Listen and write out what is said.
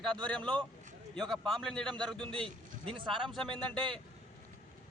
ఆధ్వర్యంలో ఈ యొక్క పాంప్లెట్ చేయడం జరుగుతుంది. దీని సారాంశం ఏంటంటే,